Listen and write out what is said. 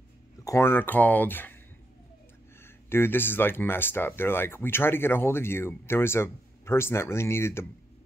The coroner called. Dude, this is like messed up. They're like, we tried to get a hold of you. There was a person that really needed the